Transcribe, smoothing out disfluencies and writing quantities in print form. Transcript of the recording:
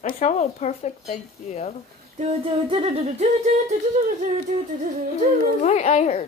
I have a perfect idea. My eye hurts.